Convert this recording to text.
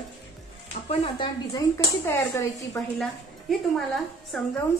आपण आता डिझाईन कशी तयार करायची बाहीला हे तुम्हाला समजावून.